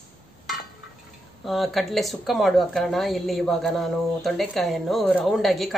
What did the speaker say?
ಕಡಲೆ ಸುಕ್ಕ ಮಾಡುವ ಕಾರಣ ಇಲ್ಲಿ ಇವಾಗ ನಾನು ತೊಂಡೆಕಾಯನ್ನು ರೌಂಡಾಗಿ.